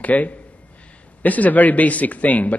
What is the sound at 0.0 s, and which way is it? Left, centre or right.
A man's voice, left.